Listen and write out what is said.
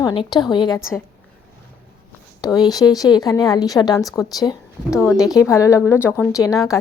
অনেকটা হয়ে গেছে। তো এসে এসে এখানে আলিশা ডান্স করছে, তো দেখেই ভালো লাগলো যখন চেনা।